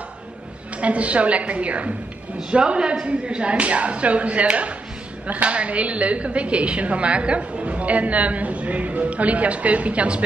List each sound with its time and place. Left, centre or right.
0.7 s a woman's voice: right